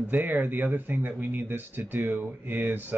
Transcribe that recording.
There, the other thing that we need this to do is